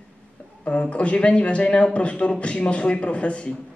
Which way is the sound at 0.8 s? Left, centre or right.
Left.